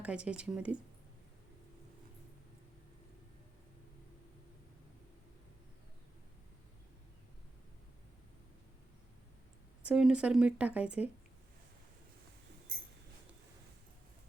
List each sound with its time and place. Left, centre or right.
0.0 s speech: centre
9.8 s speech: centre